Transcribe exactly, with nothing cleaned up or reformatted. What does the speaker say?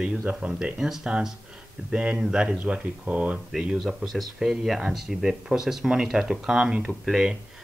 The user from the instance, then that is what we call the user process failure, and the process monitor to come into play.